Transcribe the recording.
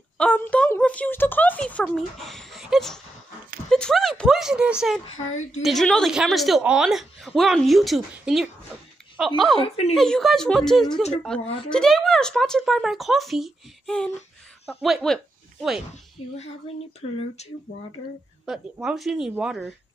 Don't refuse the coffee from me. It's really poisonous and... Did you know the camera's still on? We're on YouTube and you're... Oh, hey, you guys want to... Today we are sponsored by my coffee and... Wait, wait, wait. Do you have any polluted water? Why would you need water?